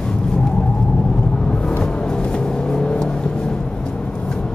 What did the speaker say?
(no speech)